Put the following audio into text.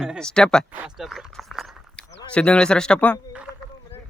Step Siddaganga sir step.